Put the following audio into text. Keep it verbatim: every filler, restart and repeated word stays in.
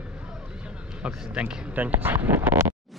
Okay sir, thank you. Thank you sir.